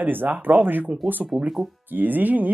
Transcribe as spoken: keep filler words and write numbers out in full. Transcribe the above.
Realizar provas de concurso público que exigem.